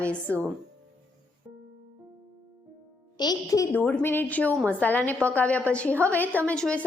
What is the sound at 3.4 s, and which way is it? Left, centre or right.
Speech, left.